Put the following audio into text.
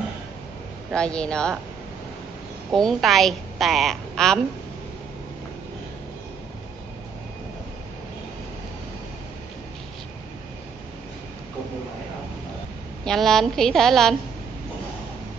Rồi gì nữa? Cuốn tay, tạ, ấm. Nhanh lên, khí thế lên.